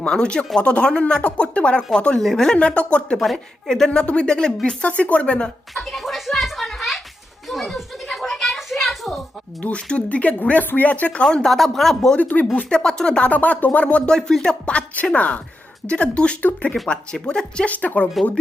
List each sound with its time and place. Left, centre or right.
0.0 s speech: centre
5.7 s a sound: centre
9.6 s speech: left
11.2 s speech: centre
12.1 s speech: left
12.7 s speech: centre
13.3 s speech: left
14.2 s speech: centre
16.8 s speech: centre
17.2 s speech: centre
17.7 s speech: left